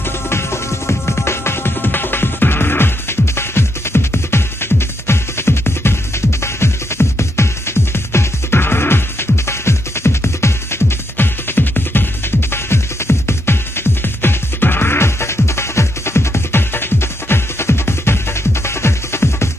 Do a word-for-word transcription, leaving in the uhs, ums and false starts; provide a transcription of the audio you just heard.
(no speech)